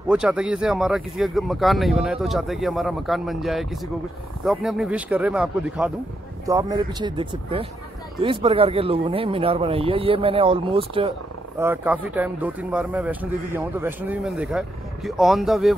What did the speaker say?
वो चाहते हैं कि जैसे हमारा किसी का मकान नहीं बना है तो चाहते हैं कि हमारा मकान बन जाए, किसी को कुछ, तो अपनी अपनी विश कर रहे हैं। मैं आपको दिखा दूँ तो आप मेरे पीछे देख सकते हैं। तो इस प्रकार के लोगों ने मीनार बनाई है। ये मैंने ऑलमोस्ट काफ़ी टाइम 2-3 बार मैं वैष्णो देवी गया हूँ, तो वैष्णो देवी मैंने देखा है कि on the way.